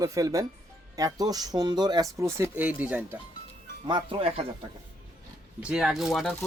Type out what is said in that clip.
ফেলবেন। এত সুন্দর এক্সক্লুসিভ এই ডিজাইনটা মাত্র 1000 টাকা। যে আগে অর্ডার।